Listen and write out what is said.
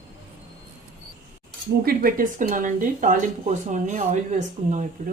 మూకిడి పెట్టేసుకున్నానండి తాలింపు కోసం అని. ఆయిల్ వేసుకుందాం ఇప్పుడు.